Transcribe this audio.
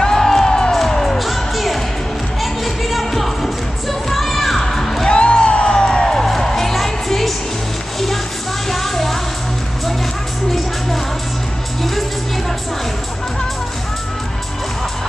Habt ihr endlich wieder Bock zu feiern? Hey Leipzig, ich habe 2 Jahre, ja, solche Haxen nicht angehabt. Ihr müsst es mir verzeihen.